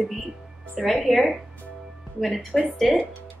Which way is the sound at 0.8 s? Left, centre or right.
Centre.